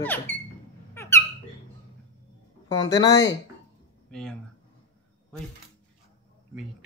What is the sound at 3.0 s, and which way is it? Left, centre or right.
Speech, centre.